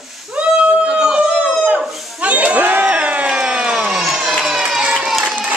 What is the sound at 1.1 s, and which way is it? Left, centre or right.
Chicken, right.